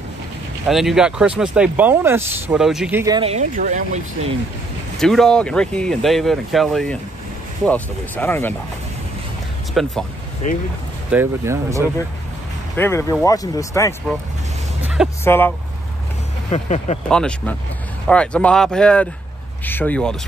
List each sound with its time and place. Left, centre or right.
0.7 s speech: centre; by 4.0 s right
4.9 s speech: centre
9.8 s speech: centre
10.4 s speech: left
11.1 s speech: centre
12.7 s speech: centre
14.8 s vehicle: centre
15.2 s speech: centre
16.4 s speech: left
17.1 s speech: centre